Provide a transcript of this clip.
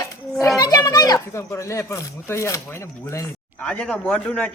શું કામ કરો લે, પણ હું તો યાર હોય ને બોલાય. આજે તો મોઢું ના.